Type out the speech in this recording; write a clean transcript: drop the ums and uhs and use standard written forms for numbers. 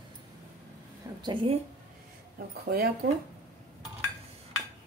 अब चलिए अब खोया को।